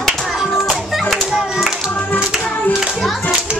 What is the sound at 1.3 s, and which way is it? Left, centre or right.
Music, centre.